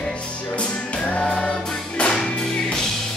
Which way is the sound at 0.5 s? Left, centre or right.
Left.